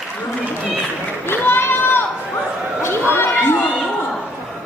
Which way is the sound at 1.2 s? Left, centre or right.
Left.